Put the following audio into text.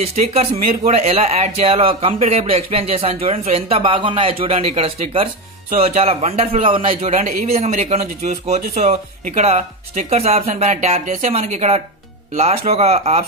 Stickers మీరు కూడా ఎలా యాడ్ చేయాలో కంప్లీట్ గా ఇప్పుడు ఎక్స్ప్లెయిన్ చేశాను చూడండి. సో ఎంత బాగున్నాయో చూడండి ఇక్కడ స్టిక్కర్స్. సో చాలా వండర్ఫుల్ గా ఉన్నాయి చూడండి. ఈ విధంగా మీరు ఇక్కడ నుంచి చూసుకోవచ్చు. సో ఇక్కడ స్టిక్కర్స్ ఆప్షన్ పైన ట్యాప్ చేస్తే మనకి ఇక్కడ లాస్ట్ లో ఒక ఆప్షన్